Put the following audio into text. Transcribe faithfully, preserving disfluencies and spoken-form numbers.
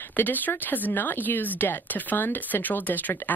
The district has not used debt to fund Central District.